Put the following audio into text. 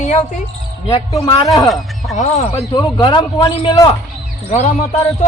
નહીં આવતી? મેક તો મારે હ. હા. પણ થોડું ગરમ પાણી મેલો. ગરમ અત્યારે તો.